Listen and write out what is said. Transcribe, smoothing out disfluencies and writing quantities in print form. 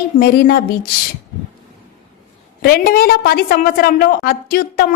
Marina beach 2010 సంవత్సరంలో అత్యుత్తమ.